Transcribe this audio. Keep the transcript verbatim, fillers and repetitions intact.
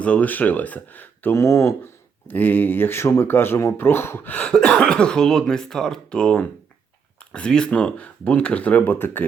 Залишилася. Тому, і якщо ми кажемо про холодний старт, то, звісно, бункер треба такий.